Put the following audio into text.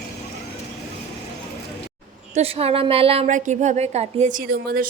তো সারা মেলা আমরা কিভাবে কাটিয়েছি তোমাদের।